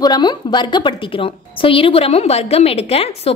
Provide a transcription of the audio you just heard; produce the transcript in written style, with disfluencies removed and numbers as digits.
புறமும் வர்க்கப்படுத்திக்கிறோம். ஸோ இருபுறமும் வர்க்கம் எடுக்க, ஸோ